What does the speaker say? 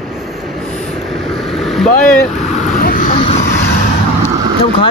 Bye. तुम खा।